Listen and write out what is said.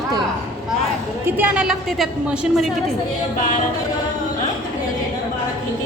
किती आणायला लागते त्यात मशीनमध्ये किती? 12.